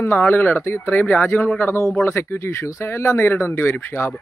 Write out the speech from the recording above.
നാളുകളെടുത്ത് ഇത്രയും രാജ്യങ്ങൾ കടന്നു പോകുമ്പോഴുള്ള സെക്യൂരിറ്റി ഇഷ്യൂസ് എല്ലാം നേരിടേണ്ടി വരും ഷിഹാബ്.